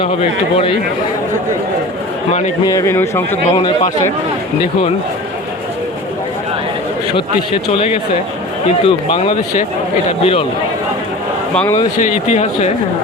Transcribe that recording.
হবে একটু পরেই মানিক মিয়া এভিনিউ সংসদ ভবনের পাশে। দেখুন, সত্যি সে চলে গেছে, কিন্তু বাংলাদেশে এটা বিরল। বাংলাদেশের ইতিহাসে।